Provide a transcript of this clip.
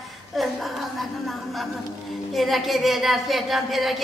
Öz bağlarının ağlarını. Bereke berer, şeytan pereke.